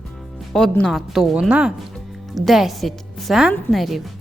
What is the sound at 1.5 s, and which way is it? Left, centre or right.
Speech, right.